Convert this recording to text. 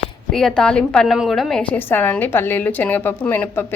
ఇక తాలింపు అన్నం కూడా వేసేస్తానండి. పల్లీలు, శనగపప్పు, మినపప్పు.